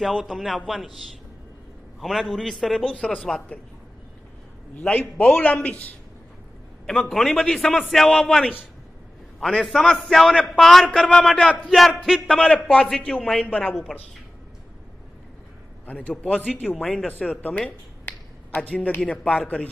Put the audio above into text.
સમસ્યાઓ તમને આવવાની છે. હમણાં જ ઉર્વી સરે બહુ સરસ વાત કરી. લાઈફ બહુ લાંબી છે, એમાં ઘણી બધી સમસ્યાઓ આવવાની છે અને સમસ્યાઓને પાર કરવા માટે અત્યારથી જ તમારે પોઝિટિવ માઇન્ડ બનાવવું પડશે. અને જો પોઝિટિવ માઇન્ડ હશે તો તમે આ જિંદગીને પાર કરી.